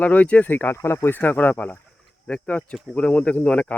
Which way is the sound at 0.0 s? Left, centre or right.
Centre.